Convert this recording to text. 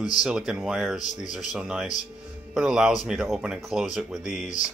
Silicon wires, these are so nice, but it allows me to open and close it with ease.